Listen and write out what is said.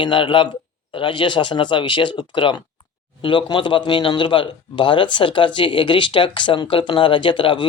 मिळणार लाभ, राज्य शासनाचा विशेष उपक्रम. लोकमत बातमी, नंदुरबार. भारत सरकारची ॲग्रीस्टॅक संकल्पना राज्यात राबविली.